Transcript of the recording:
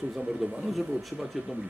Zamordowano, żeby otrzymać jedną